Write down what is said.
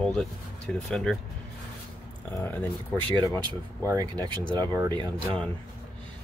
Hold it to the fender. And then of course you get a bunch of wiring connections that I've already undone.